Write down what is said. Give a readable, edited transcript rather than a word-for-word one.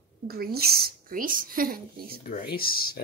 Grease. Grease? Grease. Grace.